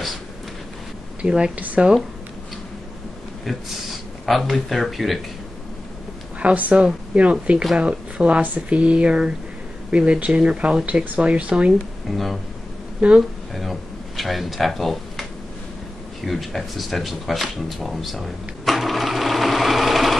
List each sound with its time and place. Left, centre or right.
1.2 s speech: centre
3.4 s speech: centre
6.4 s speech: right
12.1 s speech: centre
13.0 s speech: right
13.6 s speech: centre
16.3 s speech: centre